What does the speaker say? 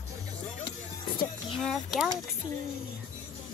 Next up we have Galaxy.